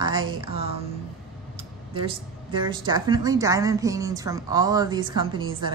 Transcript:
There's definitely diamond paintings from all of these companies that